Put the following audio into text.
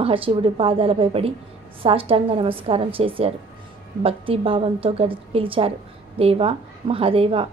మహాశివుడి పాదాలపై పడి సాష్టాంగ నమస్కారం చేశారు. భక్తి భావంతో పిలిచారు, దేవా మహాదేవా.